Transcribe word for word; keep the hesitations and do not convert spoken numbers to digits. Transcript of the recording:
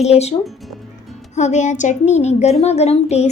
લેશું. હવે આ ચટણીને ગરમા ગરમ ટેસ્ટ.